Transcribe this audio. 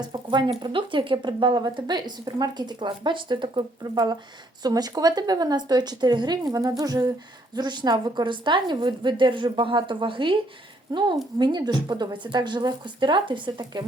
Розпакування продуктів, яке я придбала в АТБ і супермаркеті Клас. Бачите, таку придбала сумочку в АТБ, вона стоїть 4 гривні, вона дуже зручна в використанні, видержує багато ваги. Ну, мені дуже подобається. Так же легко стирати і все таке.